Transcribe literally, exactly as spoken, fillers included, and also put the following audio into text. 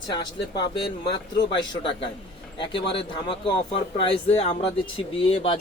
আসলে পাবেন মাত্র বাইশশো টাকায়। একেবারে ধামাকা অফার প্রাইসে আমরা দিচ্ছি বিয়ে বা।